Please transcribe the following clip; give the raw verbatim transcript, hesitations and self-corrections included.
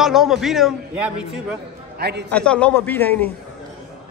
Loma beat him. Yeah, me too, bro. I did too. I thought Loma beat Haney.